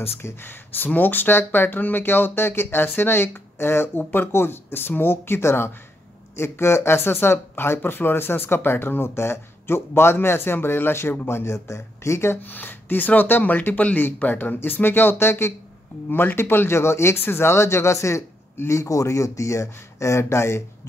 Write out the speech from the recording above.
के। Smoke stack pattern में क्या होता है कि ऐसे ना एक ऊपर को स्मोक की तरह एक ऐसा सा हाइपरफ्लोरेसेंस का पैटर्न होता है जो बाद में ऐसे अम्ब्रेला शेप्ड बन जाता है, ठीक है। तीसरा होता है multiple leak pattern. इसमें क्या होता है कि मल्टीपल जगह, एक से ज़्यादा जगह से लीक हो रही होती है डाई।